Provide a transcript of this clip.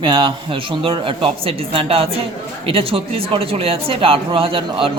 সুন্দর টপসের ডিজাইনটা আছে। এটা ছত্তিশগড়ে চলে যাচ্ছে। এটা 18,000।